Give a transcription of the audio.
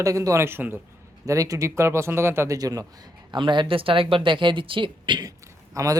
এটা কিন্তু অনেক সুন্দর, যারা একটু ডিপ কালার পছন্দ করেন তাদের জন্য। আমরা অ্যাড্রেসটা আরেকবার দেখাই দিচ্ছি। আমাদের।